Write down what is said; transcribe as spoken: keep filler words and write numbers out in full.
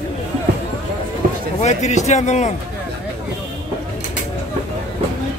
ভাই তিরিশটি আন্দোলন।